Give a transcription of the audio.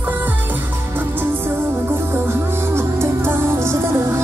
멋진 숨을 고르고 앞을 파란 시대로.